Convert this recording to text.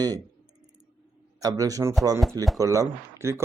Application ফর্মে click করলাম। Click.